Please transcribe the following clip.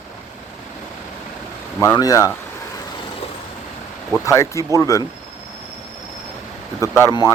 মাননীয়া কোথায় কি বলবেন, কিন্তু তার।